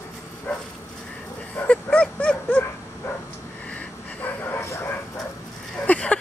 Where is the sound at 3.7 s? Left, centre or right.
Left.